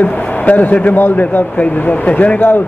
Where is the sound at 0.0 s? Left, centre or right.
Left.